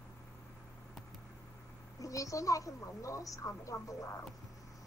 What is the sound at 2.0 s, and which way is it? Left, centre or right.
A woman's voice, left.